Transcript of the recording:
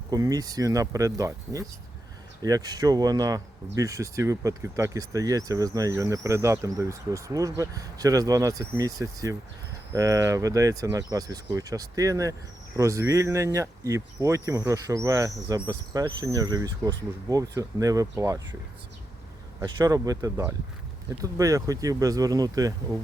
Комісію на придатність. Якщо вона в більшості випадків так і стається, визнає його непридатним до військової служби, через 12 місяців видається наказ військової частини про звільнення, і потім грошове забезпечення вже військовослужбовцю не виплачується. А що робити далі? І тут би я хотів би звернути